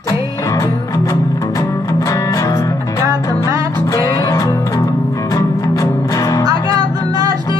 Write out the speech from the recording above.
Day blues. I got the match day blues. I got the match day.